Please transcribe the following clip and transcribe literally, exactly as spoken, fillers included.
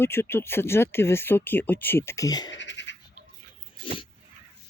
Хочу тут саджати високі очітки.